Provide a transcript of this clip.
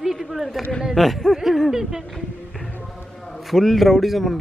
வீட்டுக்குள்ள இருக்கிறதெல்லாம் full rowdyism.